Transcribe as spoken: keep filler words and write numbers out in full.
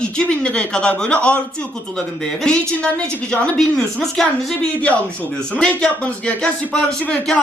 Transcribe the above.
iki bin liraya kadar böyle artıyor kutuların değeri. Ve içinden ne çıkacağını bilmiyorsunuz. Kendinize bir hediye almış oluyorsunuz. Tek yapmanız gereken siparişi verirken